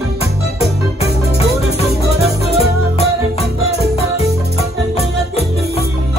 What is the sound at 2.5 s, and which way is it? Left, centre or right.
Music, left.